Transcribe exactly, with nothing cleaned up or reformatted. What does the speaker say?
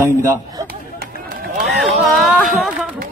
이상입니다.